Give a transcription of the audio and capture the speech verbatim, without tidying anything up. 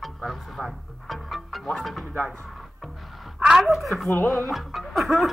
Agora você vai. Mostra a habilidade. Ai, meu Deus. Você pulou um.